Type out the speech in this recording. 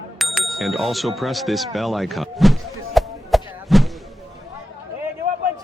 And also press this bell icon.